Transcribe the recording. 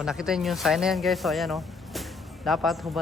Nakita niyo yung sign na yan, guys. So ayan oh. Dapat hubad.